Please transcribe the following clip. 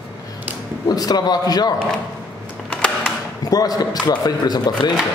Vou destravar aqui já, ó. Importa se pra frente, pressão pra frente, ó.